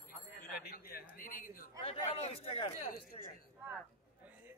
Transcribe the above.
দুইটা ডিম দিয়ে। 30 টাকা।